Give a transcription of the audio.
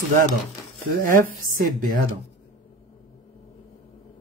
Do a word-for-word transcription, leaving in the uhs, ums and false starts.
هذا E F C B هذا.